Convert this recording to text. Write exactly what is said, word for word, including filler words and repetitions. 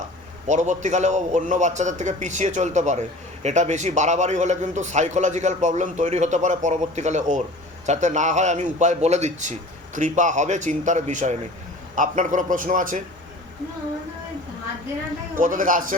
পরবর্তীকালে ও অন্য বাচ্চাদের থেকে পিছিয়ে চলতে পারে। এটা বেশি বাড়াবাড়ি হলে কিন্তু সাইকোলজিক্যাল প্রবলেম তৈরি হতে পারে পরবর্তীকালে ওর, যাতে না হয় আমি উপায় বলে দিচ্ছি। কৃপা হবে, চিন্তার বিষয় নেই। আপনার কোনো প্রশ্ন আছে? না, আমার ওই ধার দেনাটাই। কোথা থেকে আসছেন?